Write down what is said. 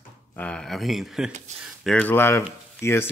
I mean, there's a lot of ESC.